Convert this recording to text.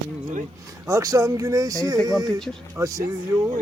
Akşam güneşi Can you take one picture? Aşıyor.